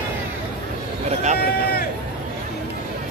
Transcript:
Rekam, rekam.